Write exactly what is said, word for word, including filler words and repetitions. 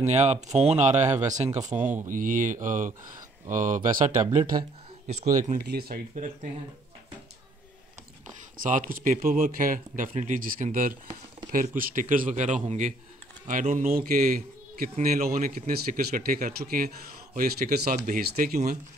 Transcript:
नया अब फ़ोन आ रहा है, वैसे इनका फ़ोन ये आ, आ, वैसा टैबलेट है। इसको एक मिनट के लिए साइड पे रखते हैं। साथ कुछ पेपर वर्क है डेफिनेटली, जिसके अंदर फिर कुछ स्टिकर्स वगैरह होंगे। I don't know कि कितने लोगों ने कितने स्टिकर्स इकट्ठे कर चुके हैं और ये स्टिकर्स साथ भेजते क्यों हैं।